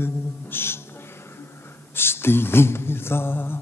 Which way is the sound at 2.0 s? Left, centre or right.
Left.